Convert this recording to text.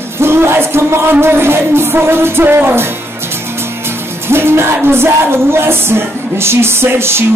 The lights come on, we're heading for the door. The night was adolescent, and she said she